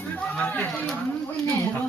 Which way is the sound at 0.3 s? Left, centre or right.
Centre.